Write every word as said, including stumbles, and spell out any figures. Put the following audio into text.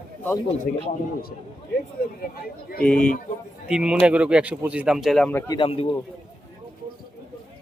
দশ বলছে, কে বারো বলছে। এই তিন মনে করে একশো পঁচিশ দাম চাইলে আমরা কি দাম দিব?